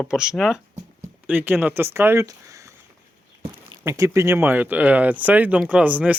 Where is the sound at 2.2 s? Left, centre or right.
Right.